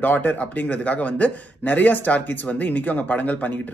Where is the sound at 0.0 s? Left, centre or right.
Left.